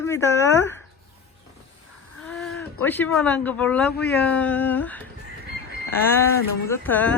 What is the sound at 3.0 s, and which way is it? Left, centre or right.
Speech, centre.